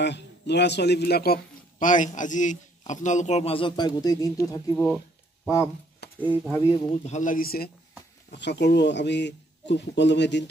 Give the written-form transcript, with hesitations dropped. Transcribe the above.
ল'ৰা ছোৱালীবিলাকক পাই আজি আপোনালোকৰ মাজত পাই গোটেই দিনটো থাকিব পাম, এই ভাবিয়ে বহুত ভাল লাগিছে। আশা কৰোঁ আমি খুব সুকলমে দিনটো।